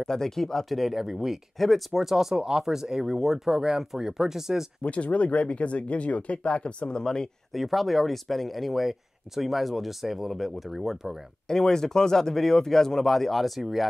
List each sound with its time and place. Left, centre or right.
0.0 s speech: centre
0.7 s speech: centre
4.8 s speech: left
7.5 s speech: centre
11.4 s speech: centre